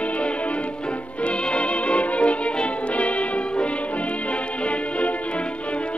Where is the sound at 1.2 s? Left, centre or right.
Left.